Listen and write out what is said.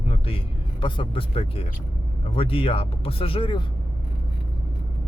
Пасок безпеки водія або пасажирів.